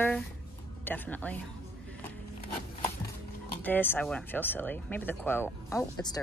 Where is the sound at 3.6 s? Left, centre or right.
Centre.